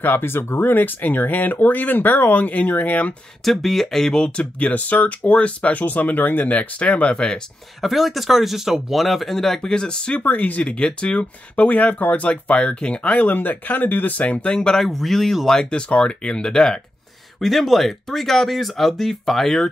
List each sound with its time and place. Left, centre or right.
0.0 s speech: left
3.4 s speech: centre
4.6 s speech: left
7.8 s speech: centre
9.6 s speech: centre
10.2 s speech: left
10.7 s speech: centre
14.8 s speech: centre
15.6 s speech: left
17.4 s speech: centre